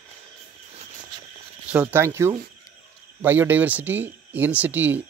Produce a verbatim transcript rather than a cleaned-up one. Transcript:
So thank you. Biodiversity in city.